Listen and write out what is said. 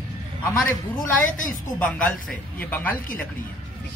हमारे गुरु लाए थे इसको बंगाल से, ये बंगाल की लकड़ी है।